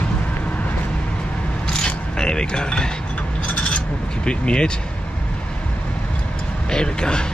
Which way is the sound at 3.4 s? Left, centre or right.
Left.